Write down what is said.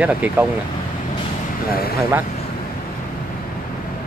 Rất là kỳ công này. Này hơi mắc.